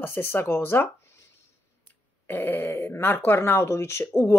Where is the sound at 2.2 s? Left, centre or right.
Left.